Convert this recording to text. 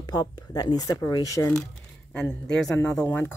Pup that needs separation, and there's another one.